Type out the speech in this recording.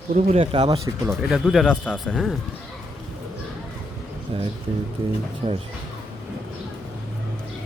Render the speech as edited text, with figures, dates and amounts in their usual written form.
পুরোপুরি একটা আবাসিক প্লট। এটা দুটা রাস্তা আছে, হ্যাঁ, 1 2 3 4।